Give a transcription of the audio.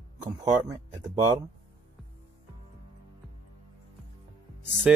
compartment at the bottom.